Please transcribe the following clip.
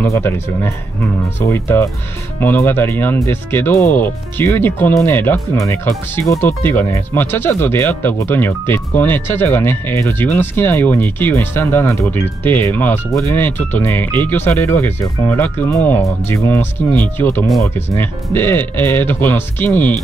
物語ですよね。うん、そういった物語なんですけど、急にこのね、楽のね、隠し事っていうかね、まあ、チャチャと出会ったことによって、このね、チャチャがね、自分の好きなように生きるようにしたんだなんてこと言って、まあ、そこでね、ちょっとね、影響されるわけですよ。この楽も自分を好きに生きようと思うわけですね。で、この好きに